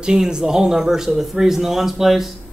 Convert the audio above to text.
13 is the whole number, so the 3's in the ones place.